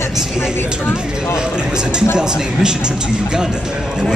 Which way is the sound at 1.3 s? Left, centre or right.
Centre.